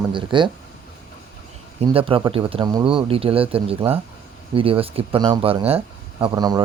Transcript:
அமைஞ்சிருக்கு. இந்த ப்ராப்பர்ட்டி பற்றின முழு டீட்டெயிலாக தெரிஞ்சுக்கலாம். வீடியோவை ஸ்கிப் பண்ணாமல் பாருங்கள். அப்புறம் நம்மளோட